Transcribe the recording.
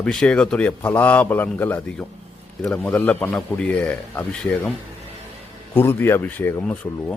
அபிஷேகத்துடைய பலாபலன்கள் அதிகம். இதில் முதல்ல பண்ணக்கூடிய அபிஷேகம் குருதி அபிஷேகம்னு சொல்லுவோம்.